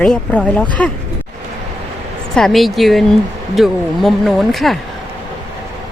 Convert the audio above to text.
เรียบร้อยแล้วค่ะ สามียืนอยู่มุมนู้นค่ะ